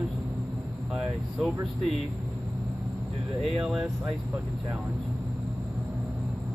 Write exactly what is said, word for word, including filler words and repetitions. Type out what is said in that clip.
By Sober Steve to do the A L S Ice Bucket Challenge.